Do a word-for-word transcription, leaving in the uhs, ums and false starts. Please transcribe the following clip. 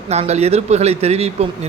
நாங்கள் எதிர்ப்புகளை தெரிவிப்போம்.